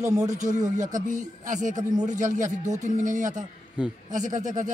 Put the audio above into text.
Motor चोरी हो गया, कभी ऐसे कभी मोटर जल गया, फिर 2-3 महीने नहीं आता, ऐसे करते करते।